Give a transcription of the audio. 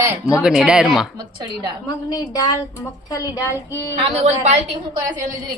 મગની ડાળમાં. મગછડી દાળ. મગની દાળ, મગફળી દાળ કી. આમે ઓલ પાલટી શું કરે છે એનું જરીક.